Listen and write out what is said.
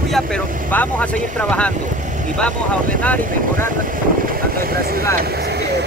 Pero vamos a seguir trabajando y vamos a ordenar y mejorar a nuestra ciudad. Así que